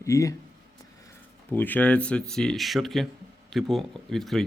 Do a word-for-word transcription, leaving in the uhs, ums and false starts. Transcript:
І виходить, ці щётки типу відкриті.